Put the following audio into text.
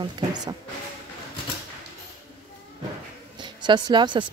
Comme ça. Ça se lave, ça se